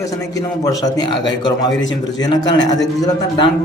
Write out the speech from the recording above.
અનેક જિલ્લામાં વરસાદની આગાહી કરવામાં આવી રહી છે મિત્રો, જેના કારણે આજે ગુજરાતના ડાંગ.